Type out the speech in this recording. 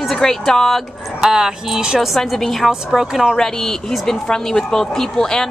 He's a great dog. He shows signs of being housebroken already. He's been friendly with both people and